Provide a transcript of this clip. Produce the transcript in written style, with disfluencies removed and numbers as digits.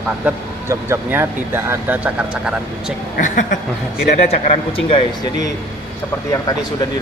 Paket jok-joknya tidak ada cakar-cakaran kucing. Tidak ada cakaran kucing guys. Jadi seperti yang tadi sudah.